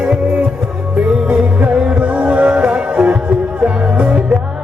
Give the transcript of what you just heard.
ไม่มีใครรู้ว่ารักจะจืดจางเมื่อใด